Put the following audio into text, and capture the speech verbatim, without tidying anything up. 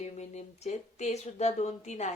ॲल्युमिनियमचे, ते सुद्धा दोन तीन आहे.